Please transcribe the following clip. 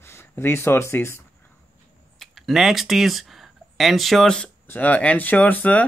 resources. Next is ensures.